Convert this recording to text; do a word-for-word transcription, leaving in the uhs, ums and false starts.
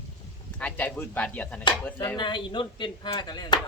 หายใจวืดบาดเดียวทันก็เบิดแล้ว สนาอีนุ่นเป็นผ้ากันแล้ว